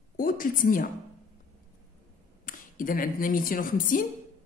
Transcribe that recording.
و 300. إذا عندنا 250.